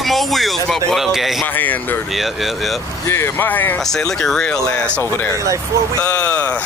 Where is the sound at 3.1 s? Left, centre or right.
Left.